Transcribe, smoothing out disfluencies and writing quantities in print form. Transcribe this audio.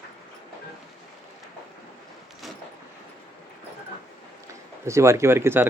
तशी बारकी बारकी चार.